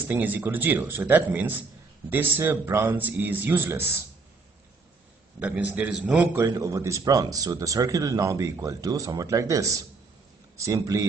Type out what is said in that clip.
Thing is equal to 0. So that means this branch is useless. That means there is no current over this branch. So the circuit will now be equal to somewhat like this. Simply